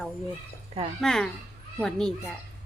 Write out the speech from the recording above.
อยู่ ค่ะ มางวดนี้ก็